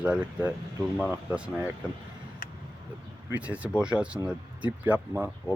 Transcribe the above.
Özellikle durma noktasına yakın vitesi boşaltında dip yapma.